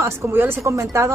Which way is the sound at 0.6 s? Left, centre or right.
Right.